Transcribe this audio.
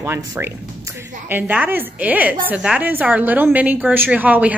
One free. And that is it. So that is our little mini grocery haul. We